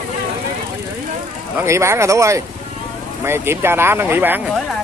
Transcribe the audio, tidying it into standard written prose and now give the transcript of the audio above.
Nó nghỉ bán rồi Tú ơi. Mày kiểm tra đá nó nghỉ bán rồi.